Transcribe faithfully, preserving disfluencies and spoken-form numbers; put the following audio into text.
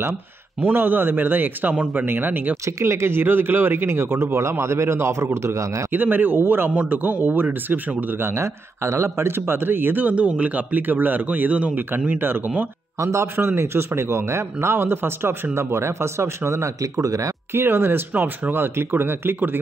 மூணாவதும் அதேமாதிரி தான் extra amount பண்ணீங்கன்னா நீங்கள் check in luggage இருபது கிலோ வரைக்கும் நீங்கள் கொண்டு போகலாம். அதே மாதிரி வந்து ஆஃபர் கொடுத்துருக்காங்க. இதே மாதிரி ஒவ்வொரு அமௌண்ட்டுக்கும் ஒவ்வொரு டிஸ்கிரிப்ஷன் கொடுத்துருக்காங்க. அதனால் படித்து பார்த்துட்டு எது வந்து உங்களுக்கு அப்ளிகபிளாக இருக்கும், எது வந்து உங்களுக்கு கன்வீனியண்ட்டாக இருக்குமோ அந்த ஆப்ஷன் வந்து நீங்கள் சூஸ் பண்ணிக்கோங்க. நான் வந்து ஃபஸ்ட் ஆப்ஷன் தான் போகிறேன். ஃபஸ்ட் ஆப்ஷன் வந்து நான் கிளிக் கொடுக்குறேன். கீழே வந்து நெக்ஸ்ட் ஆப்ஷன் இருக்கும், அதை கிளிக் கொடுங்க. கிளிக் கொடுத்தீங்கன்னா.